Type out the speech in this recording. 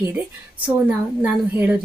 ಇದೆ. ಸೊ ನಾನು ಹೇಳೋ.